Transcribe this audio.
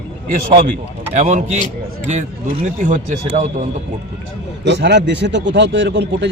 এসবই, এমনকি যে দুর্নীতি হচ্ছে সেটাও তদন্ত কোর্ট করছে। সারা দেশে তো কোথাও তো এরকম কোর্টে।